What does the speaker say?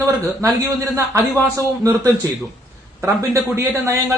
നൽകി വന്നിരുന്ന അധിവാസവും നിർത്തൽ ചെയ്തു. ട്രംപിന്റെ കുടിയേറ്റ നയങ്ങൾ.